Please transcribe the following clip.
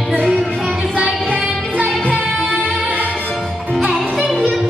No, you can't. Yes, I can. Yes, I can. Anything you